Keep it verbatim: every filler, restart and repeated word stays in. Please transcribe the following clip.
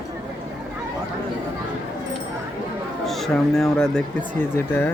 সামনে আমরা দেখতেছি যেটা।